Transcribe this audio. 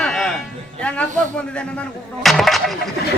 எங்க அப்பாவுக்கு வந்தது என்ன கூப்பிடுவோம்.